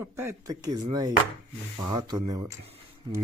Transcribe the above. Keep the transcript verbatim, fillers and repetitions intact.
Опять-таки з неї багато не,